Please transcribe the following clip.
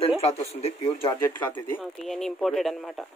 Cloth వస్తుంది, pure georgette cloth ఇది. Okay, ఇవన్నీ ఇంపోర్టెడ్ అనమాట.